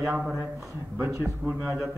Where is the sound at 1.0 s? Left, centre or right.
Right.